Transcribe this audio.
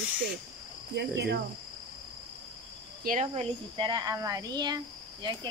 Yo quiero felicitar a María, ya que